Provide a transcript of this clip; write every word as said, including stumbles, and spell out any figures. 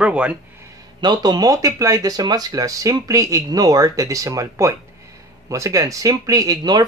one. Now, to multiply decimals, class, simply ignore the decimal point. Once again, simply ignore.